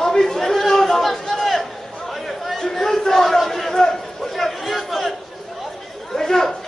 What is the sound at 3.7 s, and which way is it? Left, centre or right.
Chatter, centre.